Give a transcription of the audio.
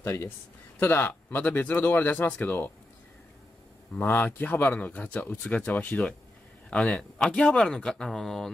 人です。ただ、また別の動画で出しますけど、まあ、秋葉原のガチャ、打つガチャはひどい。あのね、秋葉原のが、